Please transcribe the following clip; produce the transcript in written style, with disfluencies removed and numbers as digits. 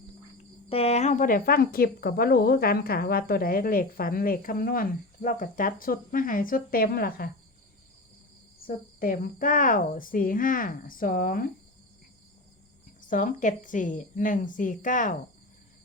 แต่เฮาบ่ได้ฟังคลิปก็บ่รู้คือกันค่ะ ว่าตัวใดเลขฝันเลขคำนวณเราก็จัดชุดมาให้ชุดเต็มล่ะค่ะ ชุดเต็ม 9 4 5 2 2 7 4 1 4 9